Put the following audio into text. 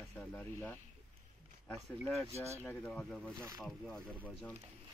Əsərləri ilə əsrlərcə nə qədər Azərbaycan xalqı, Azərbaycan.